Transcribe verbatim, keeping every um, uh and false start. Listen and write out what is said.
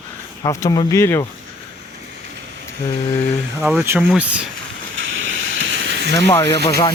автомобілів. Е, Але чомусь не маю я бажання.